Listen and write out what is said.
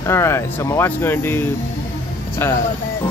All right, so my wife's going to do.